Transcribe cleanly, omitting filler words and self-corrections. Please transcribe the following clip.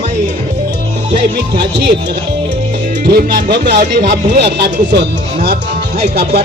ไม่ใช่มิจฉาชีพนะครับ ทีมงานของเรานี่ทำเพื่อการกุศลนะครับ ให้กับวัด